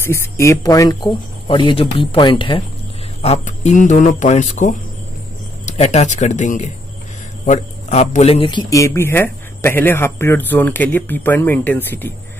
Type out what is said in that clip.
इस ए पॉइंट को और ये जो बी पॉइंट है, आप इन दोनों पॉइंट्स को अटैच कर देंगे और आप बोलेंगे कि ए बी है पहले half period zone के लिए पी पॉइंट में इंटेंसिटी।